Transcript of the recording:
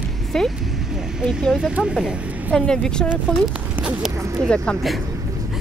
See? Yeah. APO is a company. And then Victoria Police is a company. Is a company.